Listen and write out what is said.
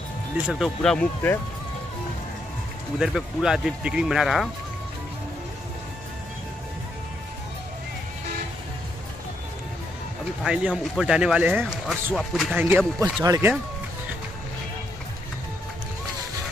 देख सकते हो पूरा मुफ्त है। उधर पे पूरा आदमी पिकनिक मना रहा। अभी फाइनली हम ऊपर जाने वाले हैं और सो आपको दिखाएंगे हम ऊपर चढ़ के।